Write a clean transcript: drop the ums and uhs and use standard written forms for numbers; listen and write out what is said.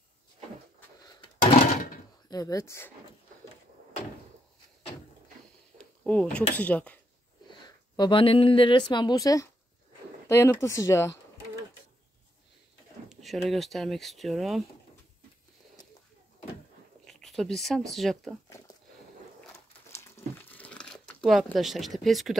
Evet. Oo, çok sıcak. Babaannenin elleri resmen Buse dayanıklı sıcağa. Evet. Şöyle göstermek istiyorum. Tutabilsem sıcakta. Bu arkadaşlar işte pesküt.